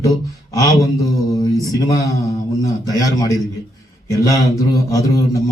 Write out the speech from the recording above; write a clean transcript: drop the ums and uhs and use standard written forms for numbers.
ಆ ಒಂದು ಈ ಸಿನಿಮಾವನ್ನು ತಯಾರು ಮಾಡಿದ್ದೀವಿ ಎಲ್ಲ. ಆದರೂ ನಮ್ಮ.